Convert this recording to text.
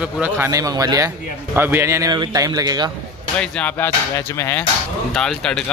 पूरा खाना ही मंगवा लिया है और बिरयानी आने में भी टाइम लगेगा। गाइस यहाँ पे आज वेज में है दाल तड़का।